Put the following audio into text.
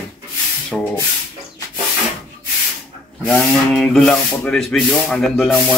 So, hanggang doon lang for today's video. Hanggang doon lang muna.